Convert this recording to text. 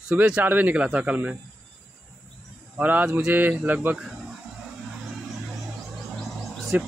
सुबह 4 बजे निकला था कल मैं, और आज मुझे लगभग सिर्फ।